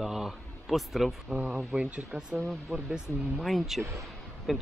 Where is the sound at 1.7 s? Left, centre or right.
Right.